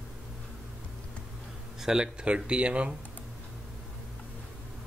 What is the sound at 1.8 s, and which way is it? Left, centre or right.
Speech, centre.